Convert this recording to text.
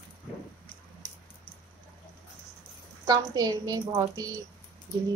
कम तेल में बहुत ही।